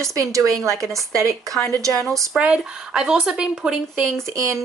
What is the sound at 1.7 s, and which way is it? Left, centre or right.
Speech, right.